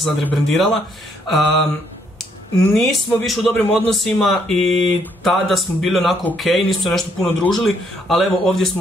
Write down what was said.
Sad rebrandirala. Nismo više u dobrim odnosima i tada smo bili onako okej, nismo se nešto puno družili, ali evo ovdje smo.